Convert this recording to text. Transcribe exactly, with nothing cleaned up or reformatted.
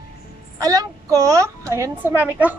Alam ko, ayan sa mami ko.